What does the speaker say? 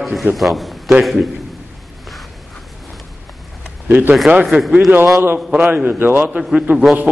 Практика там, техника. И така, какви дела да правиме? Делата, които Господ